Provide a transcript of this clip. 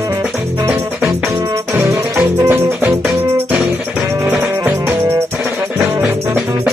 (no speech)